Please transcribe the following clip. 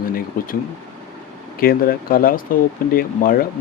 ക്കുറിച്ചും കേന്ദ്ര കാലാവസ്ഥാ വകുപ്പിന്റെ മഴ.